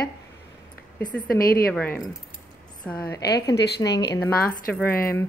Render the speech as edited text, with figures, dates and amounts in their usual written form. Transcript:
This is the media room. So air conditioning in the master room.